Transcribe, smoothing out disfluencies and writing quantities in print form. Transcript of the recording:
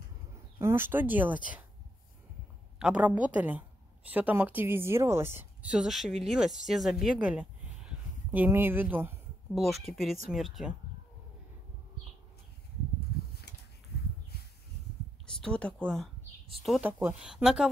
Ну что делать? Обработали, все там активизировалось, все зашевелилось, все забегали. Я имею в виду блошки перед смертью. Что такое? Что такое? На кого?